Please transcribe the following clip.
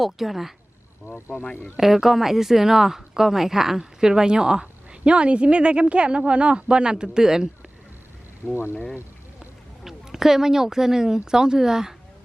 กอยู่นะ อ๋อก็ไม่อีก เออก็ไม้ซื่อๆเนาะก็ไม้ข้างคือว่าย่อนี่สิมีแต่แคบๆเนาะพอเนาะบ่น้ำตื้น ม่วนเลย ๆเคยมาโยกเทื่อหนึงสองเทื่อ